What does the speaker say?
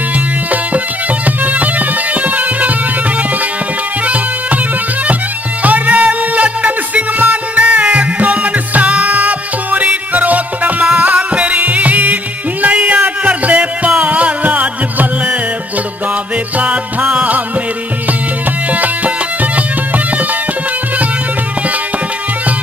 अरे लड्डन सिंह माने तो मनसा पूरी करो तमाम मेरी। नैया कर दे पार राजबल गुड़गावे का धाम मेरी।